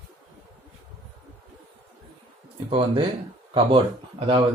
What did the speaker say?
இப்போ வந்து கபோர்டு, அதாவது.